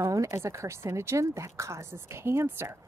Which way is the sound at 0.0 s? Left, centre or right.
Right.